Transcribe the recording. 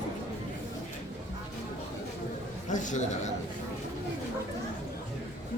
한시 전에 나가는.